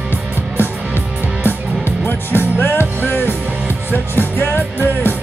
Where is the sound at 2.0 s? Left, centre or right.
Left.